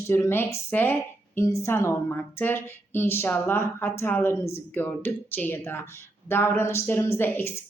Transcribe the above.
Dönüştürmekse insan olmaktır. İnşallah hatalarınızı gördükçe ya da davranışlarımızda eksik.